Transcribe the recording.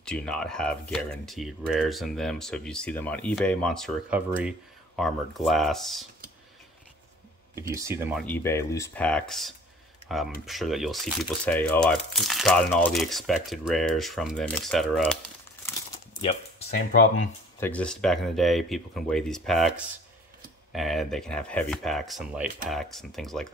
do not have guaranteed rares in them. So if you see them on eBay, Monster Recovery, Armored Glass, if you see them on eBay, loose packs, I'm sure that you'll see people say, oh, I've gotten all the expected rares from them, etc. Yep, same problem that existed back in the day. People can weigh these packs, and they can have heavy packs and light packs and things like